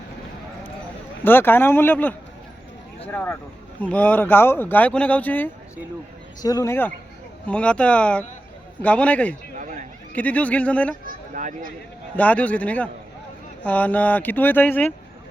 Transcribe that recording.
दादा, काय नाव म्हणले आपलं? बरं, गाव गाय कोण्या गावची? सेलू. सेलू नाही का? मग आता गाभण आहे काही? किती दिवस घेईल जणायला? 10 दिवस. 10 दिवस घेते नाही का? आणि किती वय आहे?